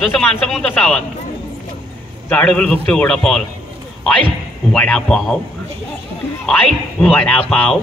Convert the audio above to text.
जसं माणसं म्हणून तसा आवाज. झाडं बघतोय वडापावला, आई वडापाव, आई वडापाव.